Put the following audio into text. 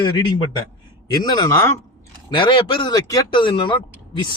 Reading பண்ணிட்டேன். என்னன்னா நிறைய பேர் இதுல கேட்டது என்னன்னா,